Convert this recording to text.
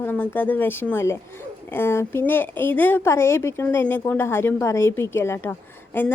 നമുക്കത് വിഷമമല്ലേ. പിന്നെ ഇത് പറയിപ്പിക്കുന്നത് എന്നെക്കൊണ്ട് ആരും പറയിപ്പിക്കില്ല കേട്ടോ.